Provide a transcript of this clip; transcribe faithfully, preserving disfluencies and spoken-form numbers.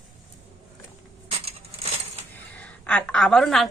আর আবারও।